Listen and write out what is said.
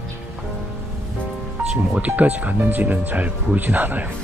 지금 어디까지 갔는지는 잘 보이진 않아요.